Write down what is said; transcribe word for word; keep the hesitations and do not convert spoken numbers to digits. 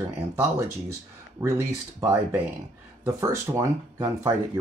Anthologies released by Baen. The first one, Gunfight at